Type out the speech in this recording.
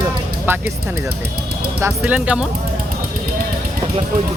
পাকিস্তানি জাতের। চাচ্ছিলেন কেমন?